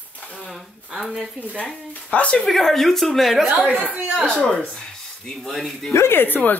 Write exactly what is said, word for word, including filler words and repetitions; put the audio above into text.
Um, I'm that Pink Diamond. How she figure her YouTube name? That's crazy. Don't piss me off. What's yours? D Money. You get too much.